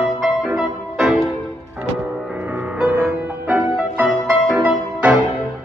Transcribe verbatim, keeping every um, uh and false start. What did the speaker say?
(no speech)